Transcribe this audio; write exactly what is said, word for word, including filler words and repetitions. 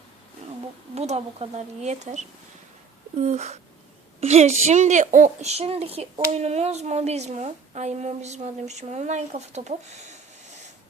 Bu, bu da bu kadar yeter. Ih. Şimdi o şimdiki oyunumuz Mobizmo. Ay, Mobizmo demişim. Online kafa topu.